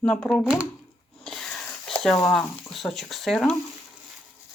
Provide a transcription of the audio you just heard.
На пробу. Взяла кусочок сира.